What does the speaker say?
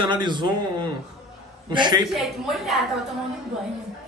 Analisou um shape. Desse jeito, molhado, tava tomando banho.